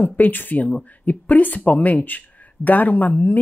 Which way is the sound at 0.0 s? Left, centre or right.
Left.